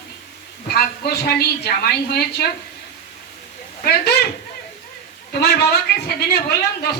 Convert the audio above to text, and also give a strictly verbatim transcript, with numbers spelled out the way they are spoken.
ভাগ্যশালী জামাই হয়েছ। তোমার বাবাকে সেদিনে বললাম দশ।